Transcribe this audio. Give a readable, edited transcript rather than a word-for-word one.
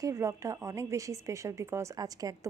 এই ভ্লগটা অনেক বেশি স্পেশাল because আজকে একদম।